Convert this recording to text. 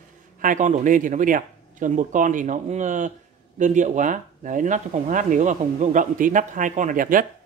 Hai con đổ lên thì nó mới đẹp, còn một con thì nó cũng đơn điệu quá. Đấy, lắp trong phòng hát nếu mà phòng rộng rộng tí lắp hai con là đẹp nhất.